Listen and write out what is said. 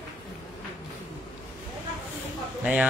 Này.